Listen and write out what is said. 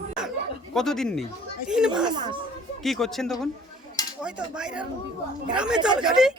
কতদিন নেই? 3 মাস। কি করছেন তখন? ওই তো বাইরের গ্রামে জল ঘাটি।